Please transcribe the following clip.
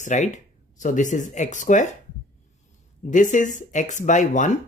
Right? So this is x square. This is x by 1.